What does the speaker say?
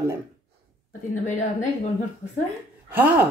Պետք է նվեր առնեք, որ նոր խոսա։ Հա։